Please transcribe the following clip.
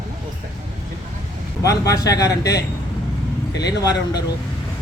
వస్తాయి. సుభాన్ బాషా గారు అంటే తెలియని వారు ఉండరు.